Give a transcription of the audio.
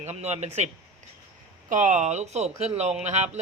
คำนวณเป็น 10 ก็ลูกสูบขึ้นลงนะครับ